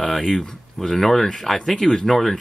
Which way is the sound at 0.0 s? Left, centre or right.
Centre.